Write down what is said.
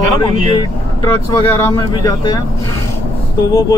और इनकी ट्रक्स वगैरह में भी जाते हैं तो वो।